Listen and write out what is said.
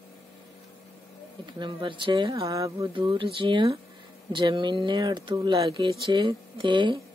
એક નંબર છે, આબ દૂર જ્યાં જમીનને અડતું લાગે છે તે.